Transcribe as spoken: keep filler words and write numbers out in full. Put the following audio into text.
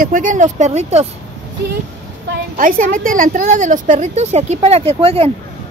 Que jueguen los perritos. Sí, para Ahí se mete la entrada de los perritos y aquí para que jueguen.